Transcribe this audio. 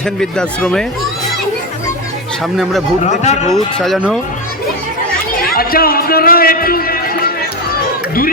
বৃদ্ধাশ্রমে সামনে আমরা ভূত দেখছি, ভূত সাজানো। আচ্ছা, আপনারা একটু দূরে।